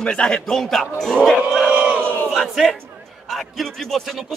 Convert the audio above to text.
Mesa redonda, que é pra fazer aquilo que você não consegue.